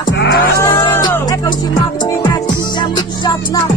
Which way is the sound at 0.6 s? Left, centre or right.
Centre.